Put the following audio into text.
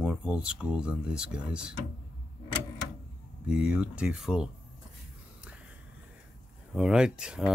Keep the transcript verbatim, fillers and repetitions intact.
More old school than this, guys. Beautiful. All right. Uh,